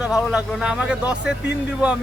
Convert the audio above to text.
ভালো লাগলো না। আমাকে 10-এ 3 দিব আমি।